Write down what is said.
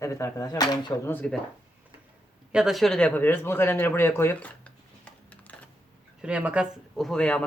Evet arkadaşlar, görmüş olduğunuz gibi. Ya da şöyle de yapabiliriz. Bunu kalemleri buraya koyup şuraya makas, ufu veya